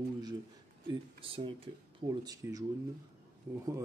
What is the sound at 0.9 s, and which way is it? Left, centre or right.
Speech, centre.